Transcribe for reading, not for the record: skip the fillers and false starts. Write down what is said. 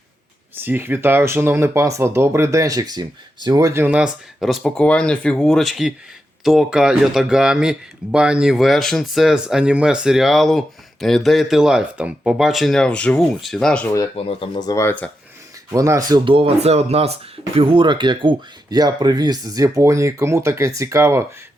Всіх вітаю, шановне панство, добрий денчик всім. Сьогодні у нас розпакування фігурочки Тока Ятогамі Bunny Version. Це з аніме серіалу Date A Live, там, побачення вживу чи наживо, як воно там називається. Вона сілдова, це одна з фігурок, яку я привіз з Японії. Кому таке цікаво,